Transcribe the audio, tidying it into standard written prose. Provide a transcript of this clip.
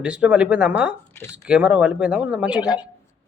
Display పగిలిపోయిందమ్మా? Camera పగిలిపోయిందా? ఉందా మంచిగా?